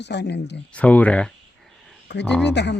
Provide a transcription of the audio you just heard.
사는데. 서울에. 그 집에도 한.